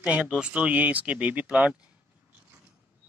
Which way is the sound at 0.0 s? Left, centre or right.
Centre.